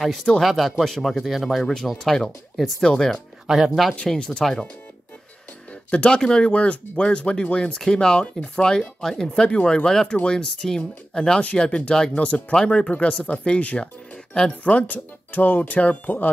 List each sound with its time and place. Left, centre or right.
0.0 s speech: centre
2.0 s speech: centre
3.4 s speech: centre
4.1 s speech: centre
5.9 s speech: left